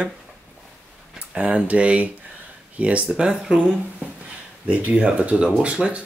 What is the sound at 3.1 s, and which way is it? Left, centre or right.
Speech, centre.